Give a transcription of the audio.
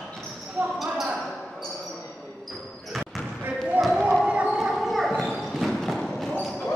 Hey, 4, 4, 4, 4, 4.